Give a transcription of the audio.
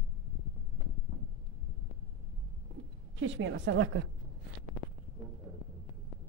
Keç bu yana sən Akı.